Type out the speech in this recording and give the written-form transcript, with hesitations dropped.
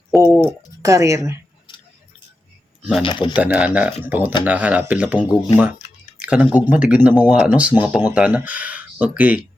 O career? Na napunta na ana pangutanahan, apil na pong gugma. Kanang gugma di gud na mawa, no, sa mga pangutana. Okay.